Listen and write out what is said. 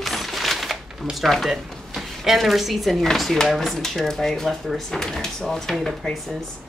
Almost dropped it. And the receipt's in here too. I wasn't sure if I left the receipt in there, so I'll tell you the prices.